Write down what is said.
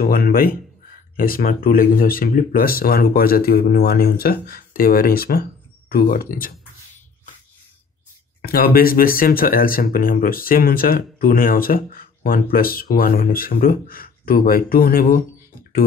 1 by यसमा 2 लेखिदिन्छौँ simply, plus 1को power जति भए पनि 1 नै हुन्छ, त्यही भएर यसमा 2 गरिदिन्छौँ। अब base base same छ, एलसिएम पनि हाम्रो सेम हुन्छ, 2 नै आउँछ। 1 प्लस 1 भनेपछि हाम्रो 2 बाई 2 हुने भयो। 2।